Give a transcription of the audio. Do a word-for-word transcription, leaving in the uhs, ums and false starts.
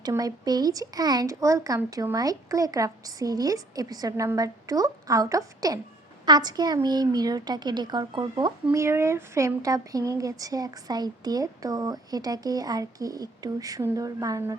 To my page and welcome to my clay craft series episode number two out of ten. আজকে আমি এই মিররটাকে decor করব। মিররের ফ্রেমটা ভেঙে গেছে এক সাইড দিয়ে, তো এটাকে আর কি একটু সুন্দর বানানোর।